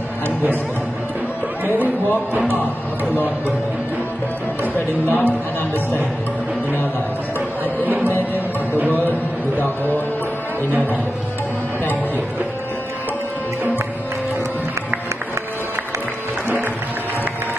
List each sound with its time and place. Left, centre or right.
4.7 s speech: left